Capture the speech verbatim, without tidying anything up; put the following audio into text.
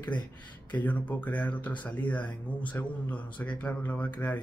Cree que yo no puedo crear otra salida en un segundo? No sé qué, claro que la voy a crear.